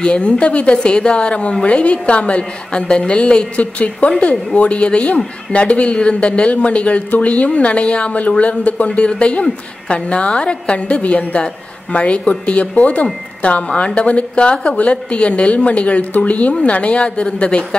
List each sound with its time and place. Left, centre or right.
0.0 s a woman's voice: left